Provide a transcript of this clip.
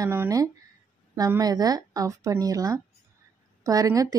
ஆனோடனே நம்ம இதை ஆஃப் பண்ணிடலாம். பாருங்கள்.